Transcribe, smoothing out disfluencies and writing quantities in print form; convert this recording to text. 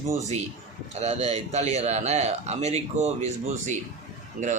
Vespucci, அதாவது இத்தாலியரான அமெரிக்கோ வெஸ்பூசிங்கிற.